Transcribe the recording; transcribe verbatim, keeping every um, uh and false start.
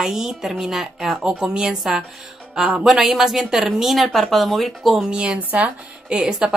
Ahí termina uh, o comienza, uh, bueno, ahí más bien termina el párpado móvil, comienza eh, esta parte.